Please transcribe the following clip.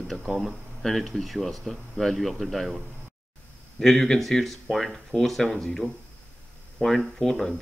With the comma, and it will show us the value of the diode. There you can see it's 0.470, 0.495.